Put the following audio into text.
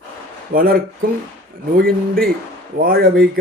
வளர்க்கும், நோயின்றி வாழ வைக்க.